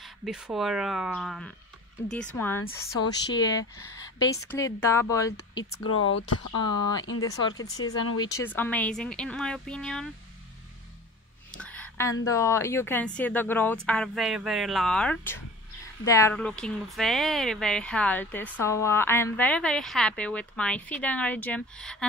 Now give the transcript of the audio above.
Before these ones, so she basically doubled its growth in this orchid season, which is amazing in my opinion. And you can see the growths are very, very large. They are looking very, very healthy. So I am very, very happy with my feeding regime.